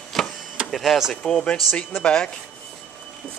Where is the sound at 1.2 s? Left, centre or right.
Centre.